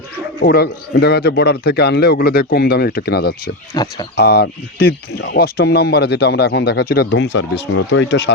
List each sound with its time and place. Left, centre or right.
0.3 s speech: left
3.7 s speech: centre
4.2 s speech: left